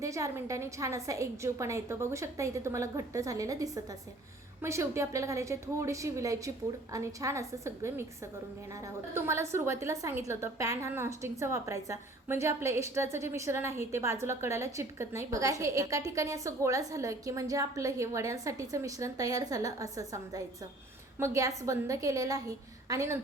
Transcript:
ते 4 मिनिटांनी छान असा एक जीवपणा येतो. बघू शकता, इथे तुम्हाला घट्ट झालेलं दिसत असेल. मग शेवटी आपल्याला घालायचे थोडीशी विलायची पूड आणि छान असं सगळं मिक्स करून घेणार आहोत. तुम्हाला सुरुवातीला सांगितलं होतं, पॅन हा नॉनस्टिकचा वापरायचा, म्हणजे आपलं एक्स्ट्राचं जे मिश्रण आहे ते बाजूला कडाला चिटकत नाही. बघा, हे एका ठिकाणी असं गोळा झालं की म्हणजे आपलं हे वड्यांसाठीचं मिश्रण तयार झालं असं समजायचं. मग गॅस बंद केलेला आहे आणि नंतर.